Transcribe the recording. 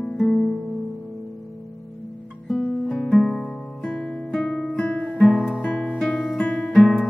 (no speech)